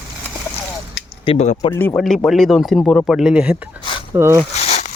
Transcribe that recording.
ते बघा, पडली पडली पडली, दोन तीन पोरं पडलेली आहेत.